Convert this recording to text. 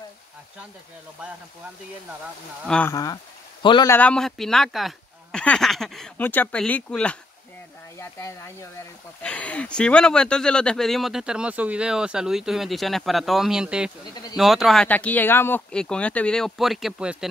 A Chande que los vaya reempujando y él nadando. Ajá. Solo le damos espinaca. Mucha película. Ya te hace daño ver el Popeye. Sí, bueno, pues entonces los despedimos de este hermoso video. Saluditos y bendiciones para todos, mi gente. Nosotros hasta aquí llegamos con este video porque pues tenemos